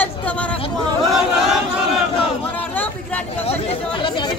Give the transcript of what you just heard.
వరకు పోరాడదాం. విగ్రహాన్ని ధ్వంసం చేసే వారిని.